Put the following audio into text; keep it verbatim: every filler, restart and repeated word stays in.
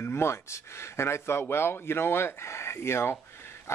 Months. And I thought, well, you know what? You know,